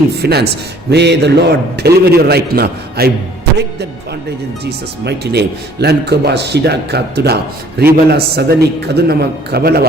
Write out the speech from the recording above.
Finance. May the Lord deliver you right now. I break that bondage in Jesus' mighty name. Lankaba Shida Katuda Ribala Sadani Kadunama Kabalava.